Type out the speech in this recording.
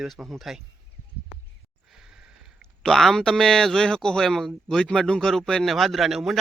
દિવસમાં શું થાય. તો આમ તમે જોઈ શકો છો એમ ગોઈતમાં ડુંગર ઉપર ને વાદળા ને એવું.